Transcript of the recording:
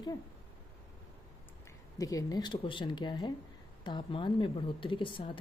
है, देखिए next question क्या है, तापमान में बढ़ोतरी के साथ।